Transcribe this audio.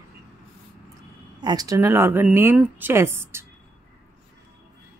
External organ name chest.